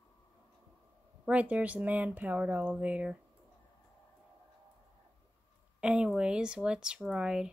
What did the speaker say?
Right there's the man-powered elevator. Anyways, let's ride.